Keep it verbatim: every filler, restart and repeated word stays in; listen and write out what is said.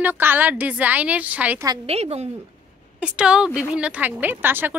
Colour ডিজাইনের শাড়ি থাকবে এবং প্রাইসটাও বিভিন্ন থাকবে। তো আশা।